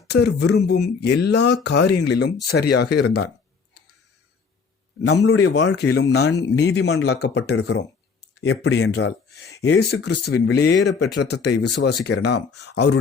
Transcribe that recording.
கர்த்தர் விரும்பும் எல்லா காரியங்களிலும் சரியாக இருந்தான். நம்மளுடைய வாழ்க்கையிலும் நான் நீதிமான்களாக்கப்பட்டிருக்கிறோம். எப்படி என்றால், இயேசு கிறிஸ்துவின் விலையேற பெற்ற இரத்தத்தை விசுவாசிக்கிற நாம் அவருடைய